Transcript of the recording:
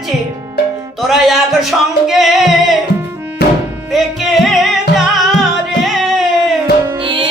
তোরা একসঙ্গে একে যা রে।